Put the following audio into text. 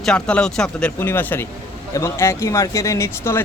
চারতলা হচ্ছে আপনাদের পূর্ণিমা শাড়ি এবং একই মার্কেটের নিচতলায়।